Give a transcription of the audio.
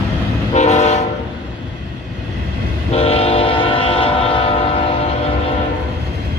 (no speech)